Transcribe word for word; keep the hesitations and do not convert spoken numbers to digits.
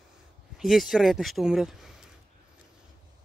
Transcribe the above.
Есть вероятность, что умрет.